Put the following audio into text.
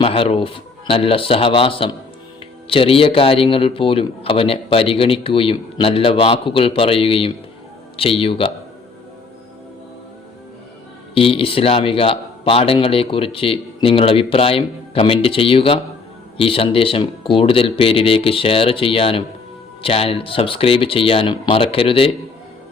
മഹറൂഫ്, നല്ല സഹവാസം. ചെറിയ കാര്യങ്ങൾ പോലും അവനെ പരിഗണിക്കുകയും നല്ല വാക്കുകൾ പറയുകയും ചെയ്യുക. ഈ ഇസ്ലാമിക പാഠങ്ങളെക്കുറിച്ച് നിങ്ങളുടെ അഭിപ്രായം കമൻറ്റ് ചെയ്യുക. ഈ സന്ദേശം കൂടുതൽ പേരിലേക്ക് ഷെയർ ചെയ്യാനും ചാനൽ സബ്സ്ക്രൈബ് ചെയ്യാനും മറക്കരുത്.